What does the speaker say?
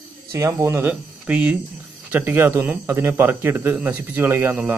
ചെയ്യാൻ പോകുന്നത് ഇപ്പോൾ ഈ ചട്ടിക്കകത്തുനിന്നും അതിനെ പറക്കിയെടുത്ത് നശിപ്പിച്ച് കളയുക എന്നുള്ളതാണ്.